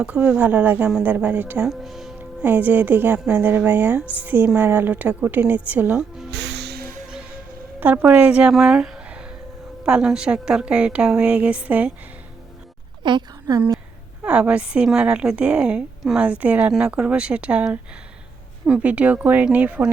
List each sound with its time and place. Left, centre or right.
0.0 s a woman's voice: centre
1.6 s speech: centre
2.4 s a woman's voice: right
7.8 s a woman's voice: right
13.0 s a woman's voice: right
14.3 s a woman's voice: centre